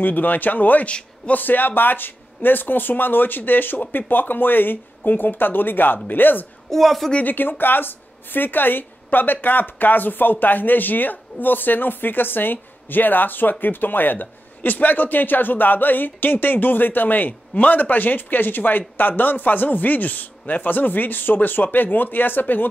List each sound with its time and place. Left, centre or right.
0.0 s a man's voice: left
6.7 s a woman's voice: centre
7.2 s a man's voice: left